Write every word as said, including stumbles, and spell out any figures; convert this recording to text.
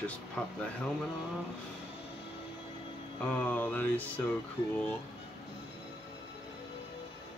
Just pop the helmet off. Oh, that is so cool.